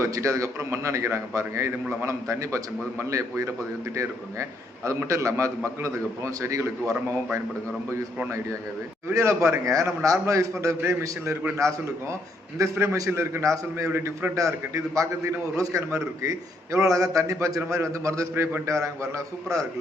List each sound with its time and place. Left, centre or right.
0.0 s a man's voice: right
4.9 s a man's voice: right
9.1 s a man's voice: right
11.6 s a man's voice: right
12.7 s a man's voice: right
13.4 s a man's voice: right
14.3 s a man's voice: right